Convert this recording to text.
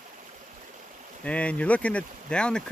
And you're looking at down the